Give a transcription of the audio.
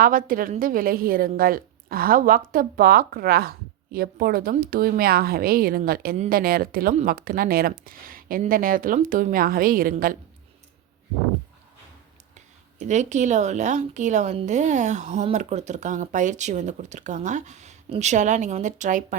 பாவத்திலிருந்து விலகி இருங்கள். ஆக வக்த பாக் ரஹ், எப்பொழுதும் தூய்மையாகவே இருங்கள். எந்த நேரத்திலும், வக்துனா நேரம், எந்த நேரத்திலும் தூய்மையாகவே இருங்கள். இது கீழே வந்து ஹோம்ஒர்க் கொடுத்துருக்காங்க, பயிற்சி வந்து கொடுத்துருக்காங்க. இன்ஷால்லா நீங்கள் வந்து ட்ரை.